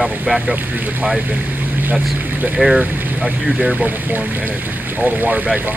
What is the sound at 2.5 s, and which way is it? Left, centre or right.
Speech, centre.